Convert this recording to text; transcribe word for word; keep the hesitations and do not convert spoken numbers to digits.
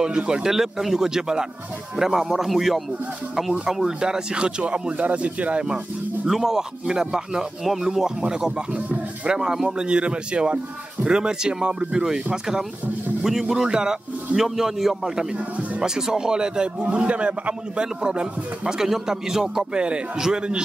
Njukkal te lépp daf ñu ko jébalaat. Vraiment moo tax mu yomb, amul amul dara si xëccoo, amul dara si tiraillement. Lu ma wax mi ne baax na, moom lu mu wax ma ne ko baax na. Vraiment moom la ñuy remercier waat, remercier membre bureau yi, parce que tam bu ñu budul dara ñoom ñoo ñu yombal tamit. Parce que soo xoolee tey bu bu ñu demee ba amuñu benn problème, parce que ñoom tam ils ont coopéré, joué nañu.